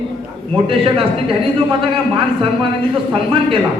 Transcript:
मोठे शेठ असतील, त्यांनी जो माझा काय मान सन्मान आणि जो सन्मान केला.